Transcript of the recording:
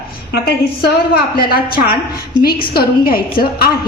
आता हे सर्व आपल्याला छान मिक्स करून घ्यायचं आहे.